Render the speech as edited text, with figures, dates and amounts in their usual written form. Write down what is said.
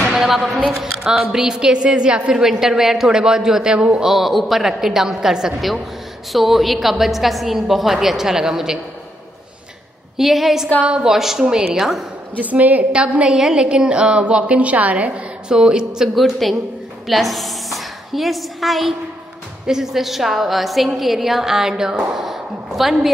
मतलब आप अपने ब्रीफ केसेस या फिर विंटर वेयर थोड़े बहुत जो होते हैं वो ऊपर रख के डंप कर सकते हो। सो ये कबर्ड्स का सीन बहुत ही अच्छा लगा मुझे। ये है इसका वॉशरूम एरिया जिसमें टब नहीं है लेकिन walk in shower है। So it's a good thing. Plus yes, hi, this is the sink area and 1।